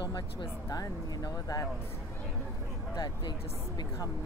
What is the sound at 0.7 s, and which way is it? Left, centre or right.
Speech, left.